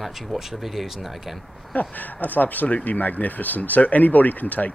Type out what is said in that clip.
Actually watch the videos and that again. That's absolutely magnificent. So anybody can take